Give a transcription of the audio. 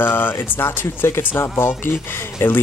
It's not too thick, it's not bulky. It